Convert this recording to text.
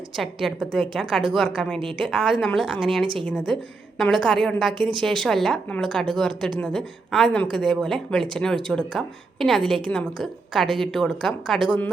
ചട്ടി അടുപ്പത്ത് വയ്ക്കാം കടുക് വറുക്കാൻ വേണ്ടിയിട്ട്. ആദ്യം നമ്മൾ അങ്ങനെയാണ് ചെയ്യുന്നത്. നമ്മൾ കറി ഉണ്ടാക്കിയതിന് ശേഷമല്ല നമ്മൾ കടുക് വറുത്തിടുന്നത്. ആദ്യം നമുക്ക് ഇതേപോലെ വെളിച്ചെണ്ണ ഒഴിച്ചു കൊടുക്കാം. പിന്നെ അതിലേക്ക് നമുക്ക് കടുക് ഇട്ട് കൊടുക്കാം. കടുകൊന്ന്